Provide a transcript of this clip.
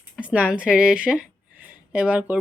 স্নান সেরে এসে এবার করব।